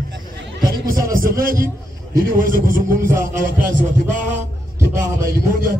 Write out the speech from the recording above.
Karibu sana semeji, ili uweze kuzungumza na wakazi wa Kibaha, Kibaha maili moja.